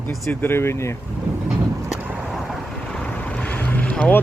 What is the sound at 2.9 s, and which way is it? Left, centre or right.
Boat, left.